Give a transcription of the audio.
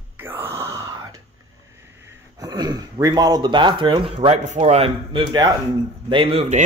God. Remodeled the bathroom right before I moved out and they moved in.